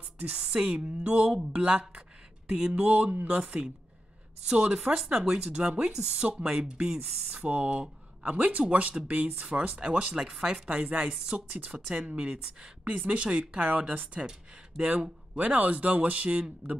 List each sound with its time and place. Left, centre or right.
0.3 s speech: centre
1.5 s a sound: right
2.7 s speech: right
10.7 s speech: right
11.5 s speech: right